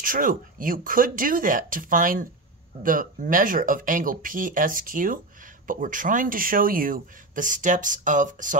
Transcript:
True, you could do that to find the measure of angle PSQ, but we're trying to show you the steps of